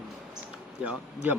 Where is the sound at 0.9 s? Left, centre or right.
Centre.